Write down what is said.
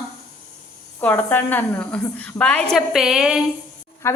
కొడతాడు నన్ను. బాయ్ చెప్పే.